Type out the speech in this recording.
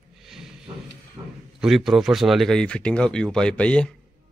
पूरी प्रॉपर सोनालिका की फिटिंग का you pipe है ये।